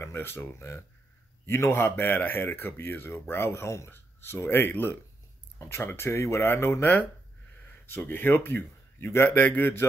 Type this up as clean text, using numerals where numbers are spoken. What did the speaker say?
Messed over, man. You know how bad I had it a couple years ago, bro. I was homeless. So, hey, look, I'm trying to tell you what I know now so it can help you. You got that good job.